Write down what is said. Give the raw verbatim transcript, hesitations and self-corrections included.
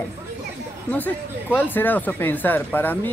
No sé cuál será su pensar. Para mí.